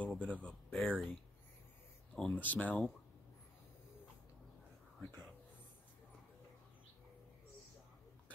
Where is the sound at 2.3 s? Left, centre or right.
Left.